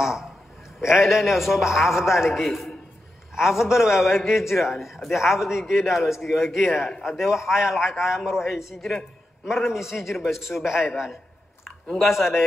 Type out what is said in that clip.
Waxay dhaheen soo bax, xaafadaana gee. Xaafadana waa gee jira ani. Haddii xaafadii gee dhahan waa geeha. Haddee wax hayaan lacag hayaan, mar waxay isii jireen, marna ma isii jirin, baa iska soo baxay baani. Markaasaa dhahay.